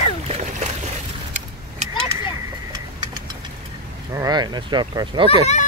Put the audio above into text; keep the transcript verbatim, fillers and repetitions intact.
Gotcha. All right, nice job, Carson. Okay.